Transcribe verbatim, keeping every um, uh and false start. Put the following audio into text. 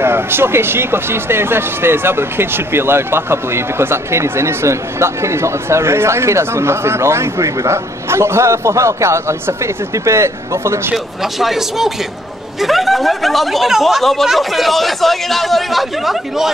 She, okay, she, if she stays there, she stays there, but the kid should be allowed back, I believe, because that kid is innocent. That kid is not a terrorist. Yeah, yeah, that kid has done nothing wrong. I agree with that. But her, for her, okay, it's a, it's a debate, but for the, ch for the child. Smoking. I won't be lamb on butt, but nothing wrong. It's like that, you know.